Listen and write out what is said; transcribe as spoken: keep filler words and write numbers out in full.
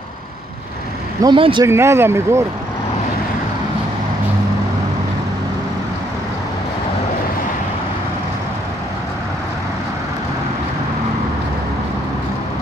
No manchen nada, mejor.